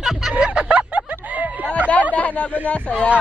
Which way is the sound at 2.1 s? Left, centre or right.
Left.